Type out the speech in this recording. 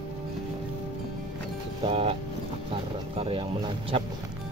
Kita akar-akar yang menancap.